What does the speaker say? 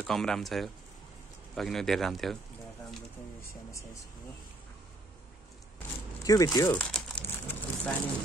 कम राम्रो छ यो, अघि नै धेरै राम्रो थियो। राम्रो त यो सानो साइजको हो। के बेटी हो?